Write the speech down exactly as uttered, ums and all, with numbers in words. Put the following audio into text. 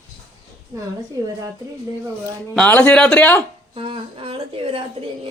നാളെ ശിവരാത്രി ഇല്ലേ ഭഗവാനെ? നാളെ ശിവരാത്രിയാ? ആ, നാളെ ശിവരാത്രി.